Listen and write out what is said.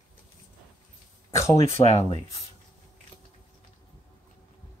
Cauliflower leaf.